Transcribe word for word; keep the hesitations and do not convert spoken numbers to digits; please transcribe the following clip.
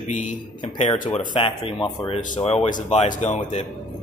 Be compared to what a factory muffler is. So I always advise going with the